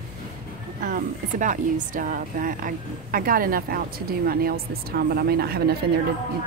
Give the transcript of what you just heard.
It's about used up. I got enough out to do my nails this time, but I may not have enough in there to